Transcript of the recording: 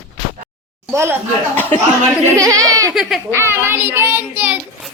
બોલો. આ મારી બેન છે.